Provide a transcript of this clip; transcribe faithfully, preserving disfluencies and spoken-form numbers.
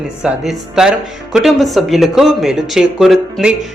సాధిస్తారు. కుటుంబ సభ్యులకు మేలు చేకూరుతుంది.